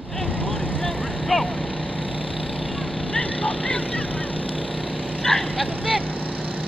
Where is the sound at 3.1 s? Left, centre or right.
Left.